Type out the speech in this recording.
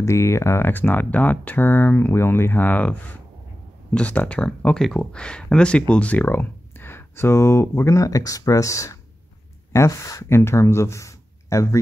The x naught dot term, we only have just that term. Okay, cool. And this equals 0. So we're going to express f in terms of every